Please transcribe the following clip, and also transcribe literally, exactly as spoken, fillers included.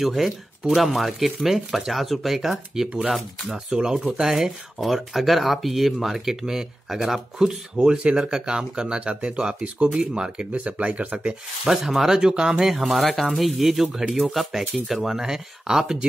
जो है पूरा मार्केट में पचास रुपए का ये पूरा सोल आउट होता है। और अगर आप ये मार्केट में अगर आप खुद होलसेलर का काम करना चाहते हैं तो आप इसको भी मार्केट में सप्लाई कर सकते हैं। बस हमारा जो काम है, हमारा काम है ये जो घड़ियों का पैकिंग करवाना है। आप।